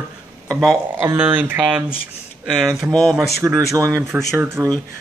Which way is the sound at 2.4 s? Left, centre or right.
Centre.